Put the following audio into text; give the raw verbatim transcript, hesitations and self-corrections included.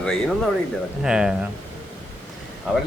ട്രെയിനൊന്നും അവിടെ ഇല്ല. ഏ. അവരെല്ലാം.